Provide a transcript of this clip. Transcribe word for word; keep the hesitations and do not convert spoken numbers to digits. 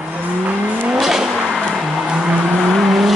(no speech)